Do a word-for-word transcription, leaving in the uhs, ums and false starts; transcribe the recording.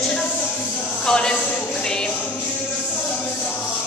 Kao neku kremu.